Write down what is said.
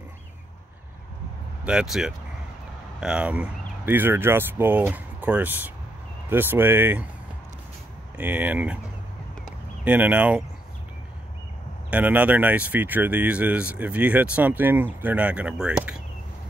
That's it. These are adjustable, of course, this way and in and out. And another nice feature of these is if you hit something, they're not going to break.